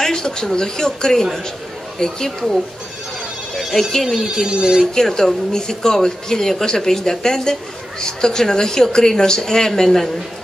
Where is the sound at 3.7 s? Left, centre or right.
Centre.